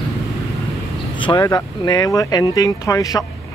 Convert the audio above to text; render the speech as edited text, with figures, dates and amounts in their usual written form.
所谓的 Never Ending Toy Shop。